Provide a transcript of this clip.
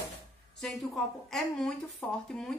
Gente, o copo é muito forte, muito